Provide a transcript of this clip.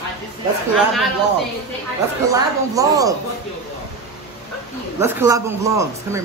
Let's collab on vlogs. Let's collab on vlogs. Let's collab on vlogs. Come here.